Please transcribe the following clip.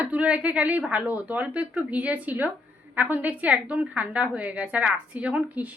তুলে রেখে গেলেই ভালো হতো, অল্প একটু ভিজে ছিল, এখন দেখছি একদম ঠান্ডা হয়ে গেছে। আর আসছি যখন কি।